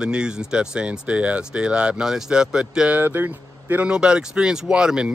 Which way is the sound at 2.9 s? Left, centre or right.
Right.